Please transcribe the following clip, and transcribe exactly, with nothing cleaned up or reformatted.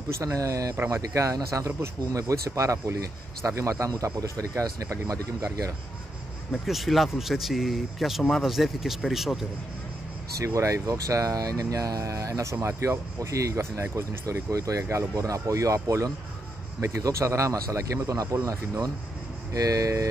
Οποίος ήταν πραγματικά ένας άνθρωπος που με βοήθησε πάρα πολύ στα βήματά μου τα ποδοσφαιρικά στην επαγγελματική μου καριέρα. Με ποιους φιλάθλους έτσι, ποιας ομάδας δέθηκες περισσότερο; Σίγουρα η Δόξα είναι μια, ένα σωματείο, όχι ο Αθηναϊκός δεν ιστορικό ή το Αιγάλεω μπορώ να πω ή ο Απόλλων. Με τη Δόξα Δράμας αλλά και με τον Απόλλων Αθηνών ε,